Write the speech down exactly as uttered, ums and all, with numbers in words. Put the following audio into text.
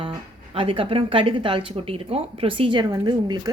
அதுக்கப்புறம் கடுகு தாளித்து கொட்டியிருக்கோம். ப்ரொசீஜர் வந்து உங்களுக்கு.